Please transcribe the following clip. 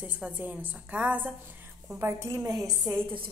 Vocês fazerem na sua casa. Compartilhe minha receita se